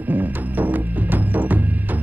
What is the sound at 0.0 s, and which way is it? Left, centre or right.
Music, right.